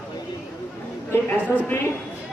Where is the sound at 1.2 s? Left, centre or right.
Left.